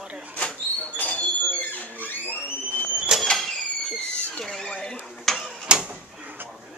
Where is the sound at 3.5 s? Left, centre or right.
Centre.